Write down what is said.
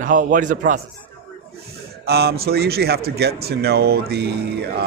What is the process? So they usually have to get to know the